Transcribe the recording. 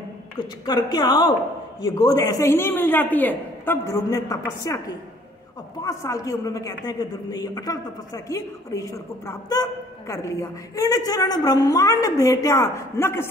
कुछ करके आओ, ये गोद ऐसे ही नहीं मिल जाती है। तब ध्रुव ने तपस्या की और 5 साल की उम्र में कहते हैं कि ध्रुव ने ये अटल तपस्या की और ईश्वर को प्राप्त कर लिया। इन चरण ब्रह्मांड भेटा नख।